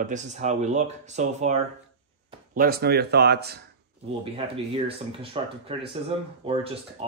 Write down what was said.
But this is how we look so far. Let us know your thoughts. We'll be happy to hear some constructive criticism or just